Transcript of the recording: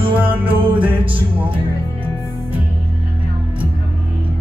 I know that you won't. There is an insane amount of cocaine.